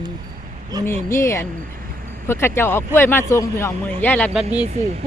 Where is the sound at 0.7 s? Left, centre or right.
Centre.